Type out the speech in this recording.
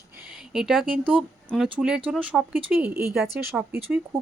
এটা কিন্তু চুলের জন্য সব কিছুই, এই গাছের সব কিছুই খুব।